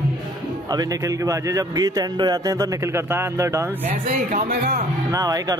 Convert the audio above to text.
अभी निखिल की बाजी, जब गीत एंड हो जाते हैं तो निखिल करता है अंदर डांस। ऐसे ही काम है ना भाई कर।